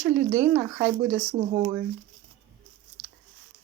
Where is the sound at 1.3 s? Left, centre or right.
Right.